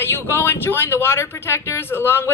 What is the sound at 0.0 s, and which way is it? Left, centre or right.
Speech, left.